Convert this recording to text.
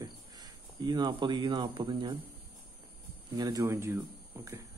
ഈ 40 ഈ 40 ഞാൻ ഇങ്ങനെ ജോയിൻ ചെയ്തു. ഓക്കെ.